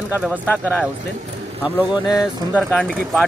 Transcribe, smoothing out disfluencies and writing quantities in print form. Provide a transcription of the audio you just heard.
का व्यवस्था करा है। उस दिन हम लोगों ने सुंदरकांड की पाठ।